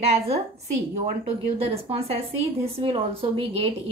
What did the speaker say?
As a C. You want to give the response as C. This will also be get.